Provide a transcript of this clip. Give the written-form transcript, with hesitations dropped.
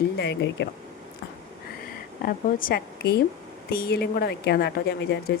എല്ലാവരും കഴിക്കണം. അപ്പോൾ ചക്കയും തീയലും കൂടെ വെക്കാമെന്നാട്ടോ ഞാൻ വിചാരിച്ചു.